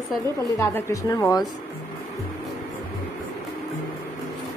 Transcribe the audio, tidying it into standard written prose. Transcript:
Sarvepalli Radhakrishnan was.